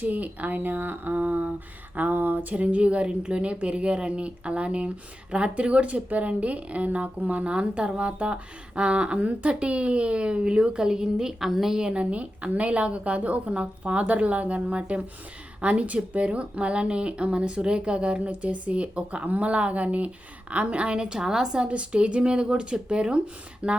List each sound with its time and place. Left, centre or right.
0.0 s a woman's voice: right